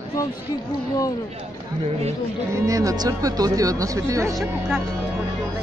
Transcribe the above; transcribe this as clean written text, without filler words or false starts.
Ковски говоря. Не, на църквата отиват, на Светия. Ще покачва.